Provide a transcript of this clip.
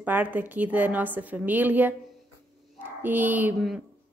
Parte aqui da nossa família. E